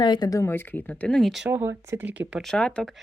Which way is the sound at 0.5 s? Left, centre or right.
Left.